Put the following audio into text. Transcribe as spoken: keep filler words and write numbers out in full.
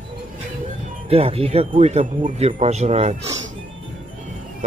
Так, и какой-то бургер пожрать.